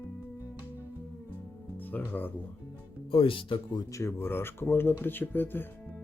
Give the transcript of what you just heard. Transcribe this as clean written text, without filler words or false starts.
Це гарно. Ось таку чебурашку можна причепити.